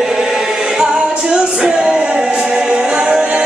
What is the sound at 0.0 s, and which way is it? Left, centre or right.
Choir, centre.